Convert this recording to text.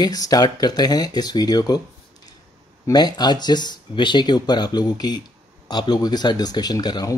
Start करते हैं इस वीडियो को। मैं आज जिस विषय के ऊपर आप लोगों के साथ डिस्कशन कर रहा हूं।